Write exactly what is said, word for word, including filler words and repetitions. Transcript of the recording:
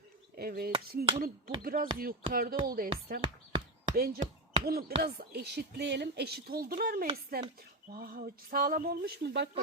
Evet, şimdi bunu bu biraz yukarıda oldu Eslem. Bence bunu biraz eşitleyelim. Eşit oldular mı Eslem? Wow, sağlam olmuş mu? Bak.